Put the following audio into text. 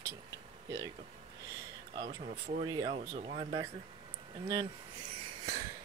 Yeah, there you go. I was number 40. I was a linebacker. And then